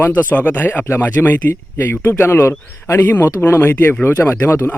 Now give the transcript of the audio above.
सर्वांचं स्वागत आहे आपल्या माझी माहिती या यूट्यूब चॅनलवर आणि ही महत्त्वपूर्ण माहिती या व्हिडिओच्या माध्यमातून.